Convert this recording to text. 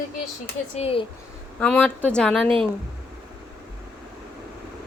থেকে শিখেছে আমার তো জানা নেই।